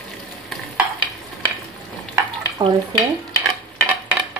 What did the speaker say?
और इसे।